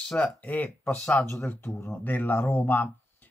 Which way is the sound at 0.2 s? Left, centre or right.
Left.